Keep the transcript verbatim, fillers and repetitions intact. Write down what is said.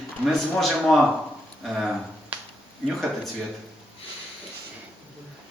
Ми зможемо е, нюхати цвіт.